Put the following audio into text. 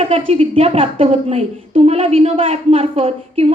प्रकारची विद्या प्राप्त होत नाही. तुम्हाला विनोबा ॲप मार्फत किंवा.